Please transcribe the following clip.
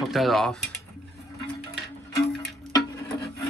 Hook that off.